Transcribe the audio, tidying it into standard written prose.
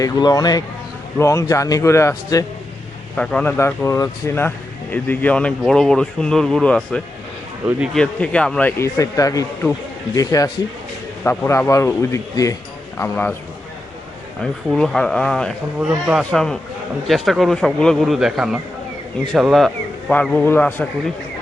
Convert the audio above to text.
এগুলো অনেক long journey করে আসছে, তার কারণে দাঁড় করাচ্ছি না। এদিকে অনেক বড় বড় সুন্দর গরু আছে, ওইদিকে থেকে আমরা এই সাইডটা আগে একটু দেখে আসি, তারপরে আবার ওই দিক দিয়ে আমরা আসবো। আমি ফুল এখন পর্যন্ত আসা, আমি চেষ্টা করবো সবগুলো গরু দেখানো, ইনশাল্লাহ পারবো বলে আশা করি।